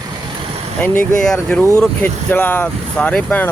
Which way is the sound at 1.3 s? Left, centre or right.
Centre.